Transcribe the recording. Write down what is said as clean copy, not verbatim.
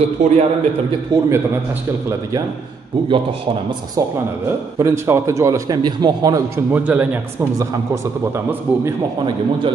4,5 metrga 4 metrni tashkil qiladigan bu yotoqxonamiz hisoblanadi. Birinchi qavatda joylashgan mehmonxona uchun mo'ljallangan qismimizni ham ko'rsatib o'tamiz. Bu mehmonxonaga mo'ljallangan.